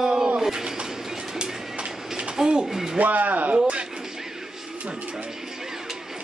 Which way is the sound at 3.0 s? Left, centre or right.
Right.